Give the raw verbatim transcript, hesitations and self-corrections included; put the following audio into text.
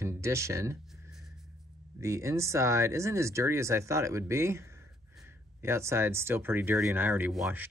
Condition. The inside isn't as dirty as I thought it would be. The outside's still pretty dirty, and I already washed